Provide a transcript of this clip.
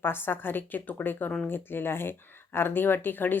5-6 खारीकचे तुकडे करून घेतलेले आहे. अर्धी वाटी खडी.